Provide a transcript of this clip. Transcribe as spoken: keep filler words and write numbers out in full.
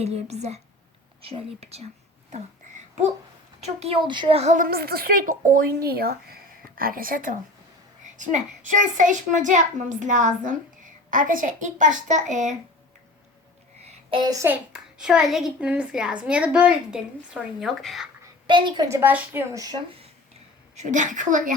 Geliyor bize. Şöyle yapacağım. Tamam. Bu çok iyi oldu. Şöyle halımız da sürekli oynuyor. Arkadaşlar tamam. Şimdi şöyle sayışmaca yapmamız lazım. Arkadaşlar ilk başta e, e, şey şöyle gitmemiz lazım. Ya da böyle gidelim. Sorun yok. Ben ilk önce başlıyormuşum. Şuradan kolay.